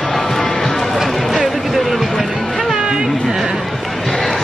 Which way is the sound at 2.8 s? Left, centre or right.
Right.